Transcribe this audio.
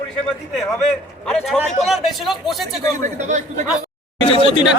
পরিষেবা দিতে হবে। আরে ছবি তোলার বেশি লোক বসেছে। প্রতিটা।